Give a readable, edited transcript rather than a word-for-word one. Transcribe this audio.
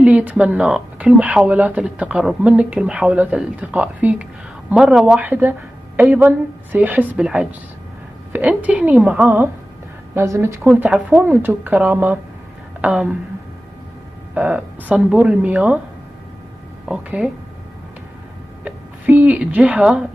اللي يتمناه، كل محاولاته للتقرب منك، كل محاولاته للالتقاء فيك، مرة واحدة أيضا سيحس بالعجز. فأنت هني معاه لازم تكون تعرفون وأنتم بكرامة صنبور المياه، okay، في جهة.